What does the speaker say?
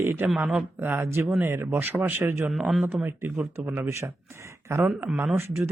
এটা মানব জীবনের বসবাসের জন্য অন্যতম একটি গুরুত্বপূর্ণ বিষয়। কারণ মানুষ যদি